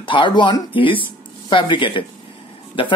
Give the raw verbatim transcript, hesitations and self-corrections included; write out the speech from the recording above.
Third one is fabricated. The